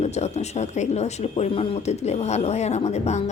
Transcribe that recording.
যত্ন সহকারে এগুলো আসলে পরিমাণ মতো দিলে ভালো হয়। আর আমাদের বাঙালি।